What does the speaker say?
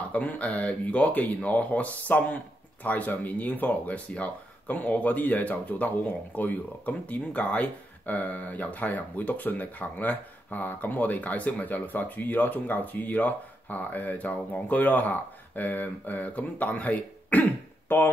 咁如果既然我個心態上面已經 follow 嘅時候，咁我嗰啲嘢就做得好戇居喎。咁點解猶太人會篤信力行咧？嚇，咁我哋解釋咪就係律法主義咯、宗教主義咯，嚇，就戇居咯嚇。咁但係當